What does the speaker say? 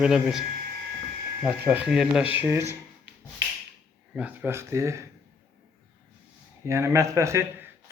Belə bir mətbəxi yerləşir. Mətbəxdir. Yəni mətbəxi.